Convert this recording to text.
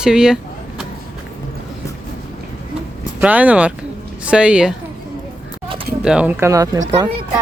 Є. Правильно, Марк? Все є. Да, вон канатний парк.